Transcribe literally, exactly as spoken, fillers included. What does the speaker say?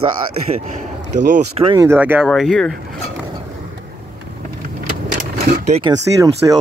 I, the little screen that I got right here, they can see themselves.